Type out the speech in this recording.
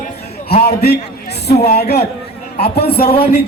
हार्दिक स्वागत. आपण सर्वांनी.